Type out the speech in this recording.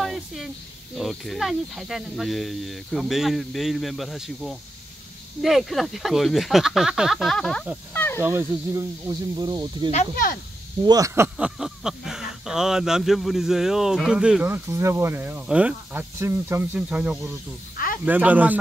훨씬 이 오케이. 순환이 잘 되는 거죠. 예. 그 매일 매일 맨발 하시고. 네, 그런 거의 가만있어 지금 오신 분은 어떻게 남편. 우와. 아, 남편분이세요. 근데 저는 두세 번 해요. 에? 아침, 점심, 저녁으로도. 맨발. 짬만.